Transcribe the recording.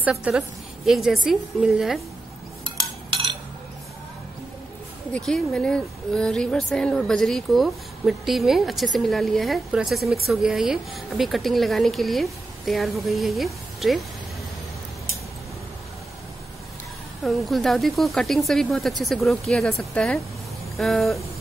सब तरफ एक जैसी मिल जाए। देखिए मैंने रिवर सैंड और बजरी को मिट्टी में अच्छे से मिला लिया है, पूरा अच्छे से मिक्स हो गया है ये। अभी कटिंग लगाने के लिए तैयार हो गई है ये ट्रे। गुलदाउदी को कटिंग से भी बहुत अच्छे से ग्रो किया जा सकता है।